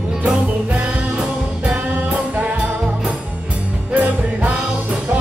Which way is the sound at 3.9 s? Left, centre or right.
Right.